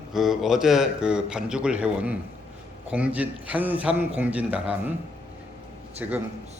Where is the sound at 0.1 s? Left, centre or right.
Centre.